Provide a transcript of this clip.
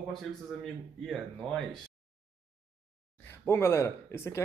Compartilha com seus amigos e é nóis! Bom, galera, esse aqui é